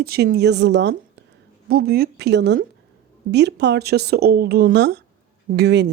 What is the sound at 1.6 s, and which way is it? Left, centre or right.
Speech, right.